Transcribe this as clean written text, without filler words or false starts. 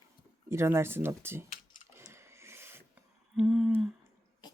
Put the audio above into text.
일어날 순 없지.